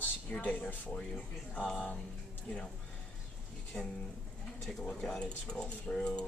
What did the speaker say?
Your data for you. You know, you can take a look at it, scroll through.